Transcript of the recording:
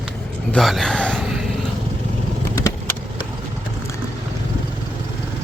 Далі.